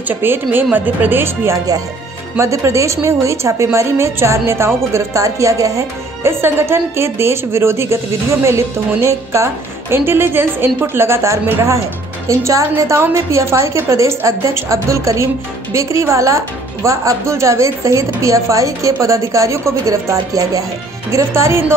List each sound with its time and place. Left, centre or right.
0.1 s a woman's voice: right
6.4 s a woman's voice: right